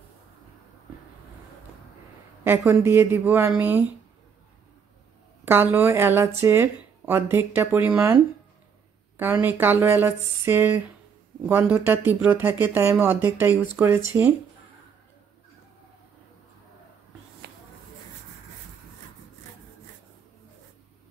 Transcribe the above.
এখন দিয়ে দিব আমি কালো এলাচের অর্ধেকটা পরিমাণ, কারণ এই কালো এলাচের গন্ধটা তীব্র থাকে, তাই আমি অর্ধেকটা ইউজ করেছি।